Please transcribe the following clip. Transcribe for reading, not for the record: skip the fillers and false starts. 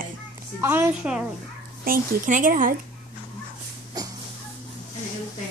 I'm sorry. Thank you. Can I get a hug?